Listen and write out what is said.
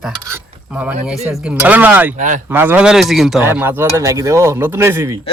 মামা নিয়ে এসে আজকে। চলেন ভাই, মাছ ভাজা রয়েছে কিন্তু। হ্যাঁ, মাছ ভাজা ম্যাগি দেবো, নতুন রেসিপি।